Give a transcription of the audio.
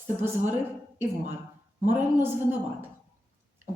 Себе зварив і вмер, морально звинуватив.